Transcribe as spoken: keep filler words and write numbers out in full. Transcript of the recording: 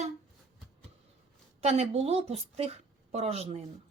Та не було пустих порожнин.